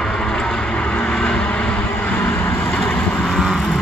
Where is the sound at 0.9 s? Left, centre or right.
Left.